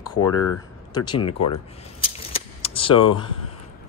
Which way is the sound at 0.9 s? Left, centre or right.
Centre.